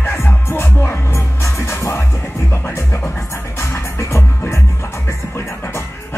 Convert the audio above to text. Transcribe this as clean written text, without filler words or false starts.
That's a poor boy. We the party, the people, man, if you understand me. I got become full of liquor, I'm full of.